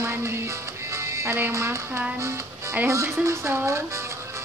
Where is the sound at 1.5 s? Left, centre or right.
Right.